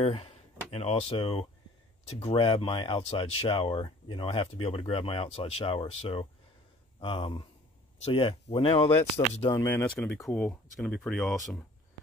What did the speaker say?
And also to grab my outside shower. You know, I have to be able to grab my outside shower. So yeah, when all that stuff's done, man, that's going to be cool. It's going to be pretty awesome.